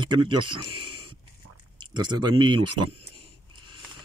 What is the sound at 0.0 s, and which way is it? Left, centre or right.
Speech, centre.